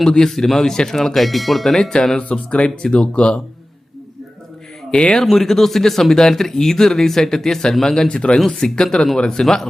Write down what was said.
പുതിയ സിനിമാ വിശേഷങ്ങൾക്കായിട്ട് ഇപ്പോൾ തന്നെ ചാനൽ സബ്സ്ക്രൈബ് ചെയ്ത് നോക്കുക. AR മുരുകദോസിന്റെ സംവിധാനത്തിൽ ഈദ് റിലീസായിട്ടെത്തിയ സൽമാൻ ഖാൻ ചിത്രമായിരുന്നു സിക്കന്ദർ എന്ന് പറയുന്ന സിനിമ.